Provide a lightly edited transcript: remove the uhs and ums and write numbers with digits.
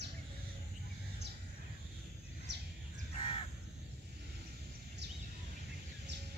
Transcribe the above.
(no speech)